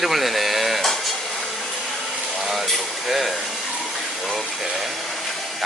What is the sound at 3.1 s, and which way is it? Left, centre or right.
Speech, centre.